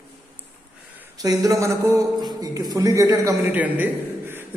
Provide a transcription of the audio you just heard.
So ఇందులో మనకు fully gated community అండి.